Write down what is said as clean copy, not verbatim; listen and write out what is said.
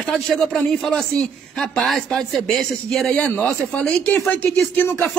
Chegou pra mim e falou assim: rapaz, para de ser besta, esse dinheiro aí é nosso. Eu falei: e quem foi que disse que nunca foi?